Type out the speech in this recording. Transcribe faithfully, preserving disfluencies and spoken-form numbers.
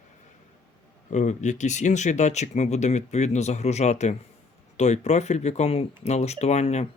е, якийсь інший датчик, ми будемо відповідно загружати той профіль, в якому налаштування.